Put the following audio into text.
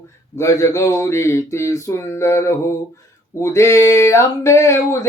गजगौरी ती सुंदर हो. उदे आंबे उदे.